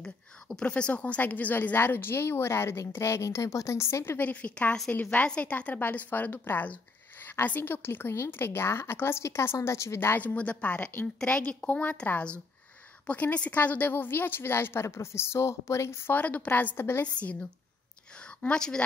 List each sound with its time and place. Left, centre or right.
0.0 s a woman's voice: centre; by 4.2 s left
4.2 s a woman's voice: left
10.1 s a woman's voice: left
16.1 s a woman's voice: left
17.0 s a woman's voice: left